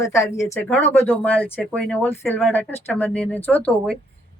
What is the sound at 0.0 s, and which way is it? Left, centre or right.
Speech, centre.